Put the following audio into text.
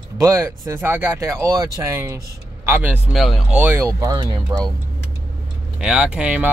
But since I got that oil change, I've been smelling oil burning, bro. And I came out.